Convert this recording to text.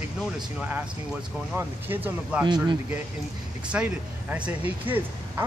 Take notice, you know, ask me what's going on. The kids on the block started to get excited. And I said, hey kids, I'm